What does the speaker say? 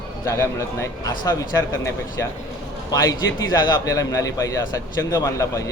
जागा मिळत नाही असा विचार करण्यापेक्षा पाहिजे ती जागा आपल्याला मिळाली पाहिजे असा चंग बांधला पाहिजे.